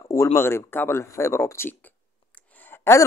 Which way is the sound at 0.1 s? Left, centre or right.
Left.